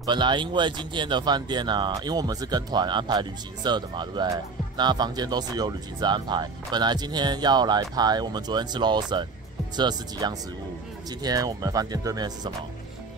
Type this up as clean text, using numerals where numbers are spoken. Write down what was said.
本来因为今天的饭店啊，因为我们是跟团安排旅行社的嘛，对不对？那房间都是由旅行社安排。本来今天要来拍，我们昨天吃 Lawson，吃了十几样食物。今天我们饭店对面是什么？